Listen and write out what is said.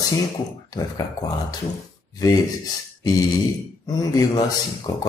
Então, vai ficar 4 vezes π 1,5 ao